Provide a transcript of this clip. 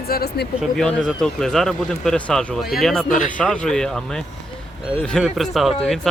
Зараз не Щоб його не затовкли. Зараз будемо пересаджувати. Лена Ой, я не знаю. пересаджує, а ми. Ви представте, він сам.